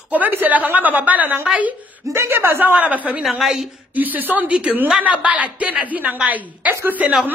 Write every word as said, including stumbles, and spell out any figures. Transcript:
Kobebiselaka ngai bamabala na ngai. Ndenge baza wana, bafamille na ngai, ils se sont dit que ngai nabala te na vie na ngai. Est-ce que c'est normal?